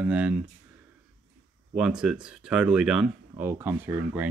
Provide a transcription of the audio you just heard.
And then once it's totally done, I'll come through and green